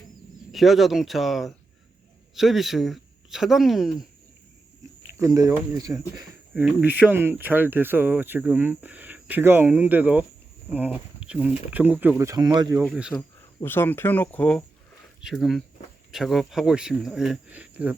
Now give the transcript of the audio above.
기아자동차 서비스 사장님 건데요. 그래서 미션 잘 돼서 지금 비가 오는데도 지금 전국적으로 장마지요. 그래서 우산 펴놓고 지금 작업하고 있습니다. 예. 그래서.